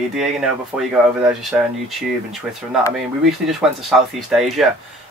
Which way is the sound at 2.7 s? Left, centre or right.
Centre.